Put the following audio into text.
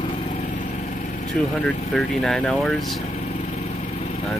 239 hours on